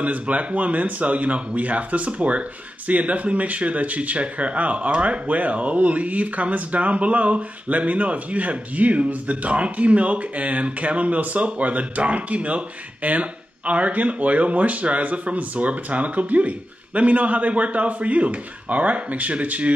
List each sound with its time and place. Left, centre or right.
0.0 s speech: right